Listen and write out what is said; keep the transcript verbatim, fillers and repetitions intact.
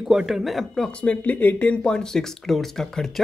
Quarter में approximately अठारह point छह करोड़ का खर्चा।